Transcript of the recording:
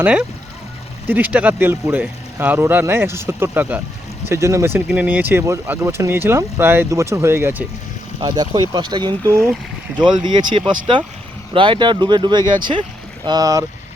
মানে 30 টাকা তেল পুড়ে, আর ওরা নেয় 170 টাকা। সেই জন্য মেশিন কিনে নিয়েছি, আগের বছর নিয়েছিলাম, প্রায় 2 বছর হয়ে গেছে। আর দেখো এই পাশটা কিন্তু জল দিয়েছি, এ পাশটা প্রায়টা ডুবে ডুবে গেছে। আর